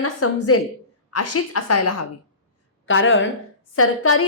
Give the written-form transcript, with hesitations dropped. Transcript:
समजेल अशीच असायला हवी, कारण सरकारी.